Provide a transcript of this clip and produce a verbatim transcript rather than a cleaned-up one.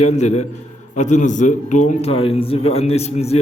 Yerlere adınızı, doğum tarihinizi ve anne isminizi